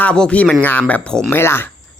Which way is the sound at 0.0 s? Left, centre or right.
Centre.